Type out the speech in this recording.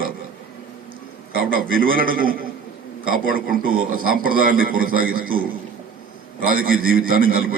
కాబట్టి ఆ విలువలను కాపాడుకుంటూ, ఆ సాంప్రదాయాల్ని కొనసాగిస్తూ రాజకీయ జీవితాన్ని 40.